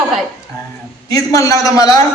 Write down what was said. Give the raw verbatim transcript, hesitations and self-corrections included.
काय? हा, तीच म्हणणार होतं मला.